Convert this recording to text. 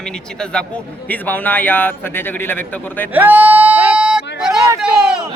आम्ही निश्चितच दाखवू, हीच भावना या सध्याच्या घडीला व्यक्त करत आहेत.